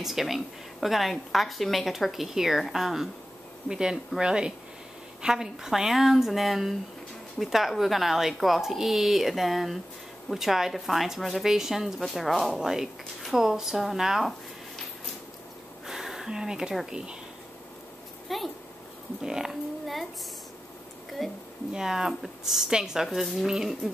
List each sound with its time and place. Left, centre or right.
0.0 s a woman's voice: centre
12.0 s a woman's voice: centre
12.5 s speech: centre
15.9 s a sound: centre
16.9 s speech: centre
18.3 s a woman's voice: centre
19.2 s speech: centre
21.2 s a woman's voice: centre
21.7 s speech: centre
23.0 s a woman's voice: centre